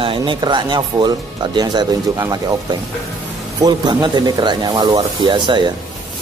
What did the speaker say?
Nah, ini keraknya full. Tadi yang saya tunjukkan pakai obeng. Full banget ini keraknya, wah, luar biasa ya.